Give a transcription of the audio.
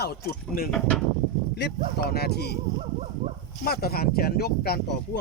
9.1 ลิตรต่อนาที มาตรฐานแขนยกการต่อพ่วง